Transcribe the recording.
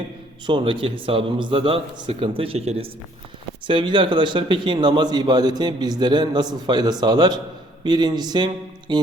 Sonraki hesabımızda da sıkıntı çekeriz. Sevgili arkadaşlar, peki namaz ibadeti bizlere nasıl fayda sağlar? Birincisi,